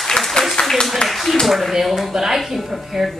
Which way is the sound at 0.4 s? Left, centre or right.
Left.